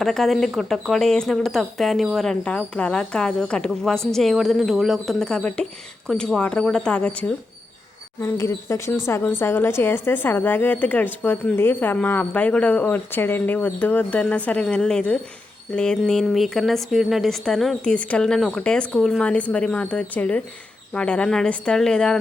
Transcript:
కాదండి, గుట్టకు కూడా వేసినా కూడా తప్పే అనేవారంట. ఇప్పుడు అలా కాదు, కటిక ఉపవాసం చేయకూడదని రూల్ ఒకటి ఉంది కాబట్టి కొంచెం వాటర్ కూడా తాగొచ్చు. మనం గిరి ప్రదక్షిణ సగం సగంలో చేస్తే సరదాగా అయితే గడిచిపోతుంది. మా అబ్బాయి కూడా వచ్చాడండి, వద్దు వద్దు అన్నా సరే వినలేదు. లేదు నేను మీకన్నా స్పీడ్ నడుస్తాను తీసుకెళ్ళనని ఒకటే స్కూల్ మానేసి మరి మాతో వచ్చాడు. వాడు ఎలా నడుస్తాడు లేదా.